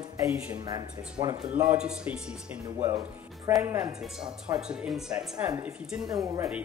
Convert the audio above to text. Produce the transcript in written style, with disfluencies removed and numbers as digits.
Asian mantis, one of the largest species in the world. Praying mantis are types of insects, and if you didn't know already,